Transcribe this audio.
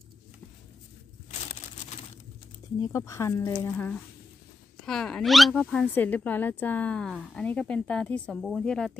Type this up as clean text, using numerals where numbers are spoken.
ทีนี้ก็พันเลยนะคะ ค่ะ อันนี้เราก็พันเสร็จเรียบร้อยแล้วจ้า อันนี้ก็เป็นตาที่สมบูรณ์ที่เรา